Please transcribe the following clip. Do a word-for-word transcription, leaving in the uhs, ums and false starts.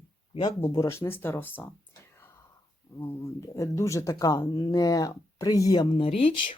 Якби борошниста роса. Дуже така неприємна річ.